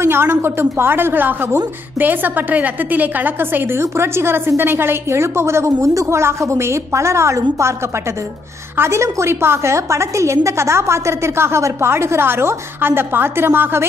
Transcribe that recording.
ஞானம் கொட்டும் பாடல்களாகவும் தேசப்பற்றை ரத்தத்திலே கலக்க செய்து புரட்சிகர சிந்தனைகளை எழுப்ப உதவும் உந்துகோலாகவுமே பலராலும் பார்க்கப்பட்டது. அதிலும் குறிப்பாக படத்தில் எந்த கதாபாத்திரத்திற்காக அவர் பாடுகிறாரோ அந்த பாத்திரமாகவே